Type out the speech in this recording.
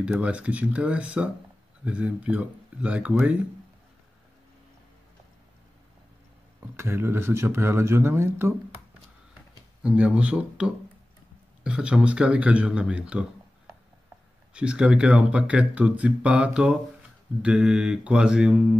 Device che ci interessa, ad esempio Likeway. Ok, lui adesso ci aprirà l'aggiornamento. Andiamo sotto e facciamo scarica aggiornamento. Ci scaricherà un pacchetto zippato di quasi un